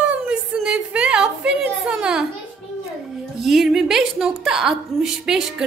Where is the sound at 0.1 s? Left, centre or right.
Right.